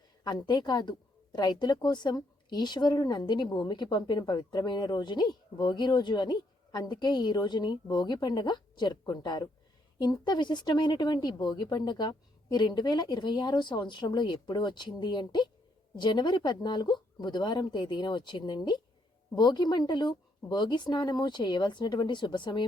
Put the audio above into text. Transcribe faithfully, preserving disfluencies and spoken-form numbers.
అంతేకాదు, రైతుల కోసం ఈశ్వరుడు నందిని భూమికి పంపిన పవిత్రమైన రోజుని భోగి రోజు అని, అందుకే ఈ రోజుని భోగి పండగ జరుపుకుంటారు. ఇంత విశిష్టమైనటువంటి భోగి పండగ ఈ రెండు వేల ఇరవై ఆరో సంవత్సరంలో ఎప్పుడు వచ్చింది అంటే జనవరి పద్నాలుగు బుధవారం తేదీన వచ్చిందండి. భోగి మంటలు, భోగి స్నానము చేయవలసినటువంటి శుభ సమయం.